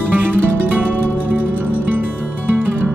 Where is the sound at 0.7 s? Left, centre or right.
Right.